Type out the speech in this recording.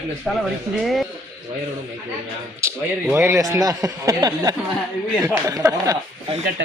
தலை வலிக்குதே. ஒயரோட மைக் வருங்க. ஒயர்லெஸ்னா. ஒயர் இல்லாம வீடியோ.